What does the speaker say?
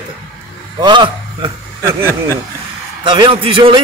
Ó. Tá vendo o tijolo aí?